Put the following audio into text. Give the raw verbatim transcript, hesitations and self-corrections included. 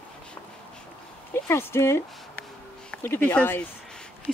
Hey, Preston. Look at the He says, eyes. He